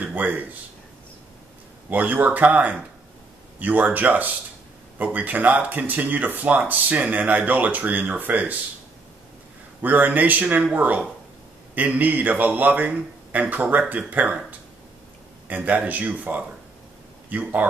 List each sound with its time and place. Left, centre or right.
0.0 s speech: right
1.9 s speech: right
9.8 s speech: right
15.4 s speech: right